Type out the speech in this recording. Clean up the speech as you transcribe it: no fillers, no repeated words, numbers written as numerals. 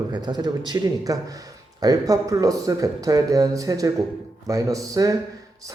베타 세제곱 7이니까 알파 플러스 베타에 대한 세제곱 마이너스.